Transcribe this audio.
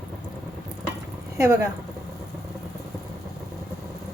हे बघा.